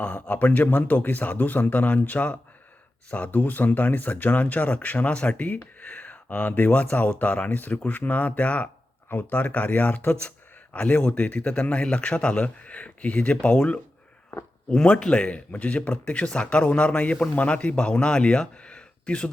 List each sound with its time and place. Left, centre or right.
0.0 s speech: left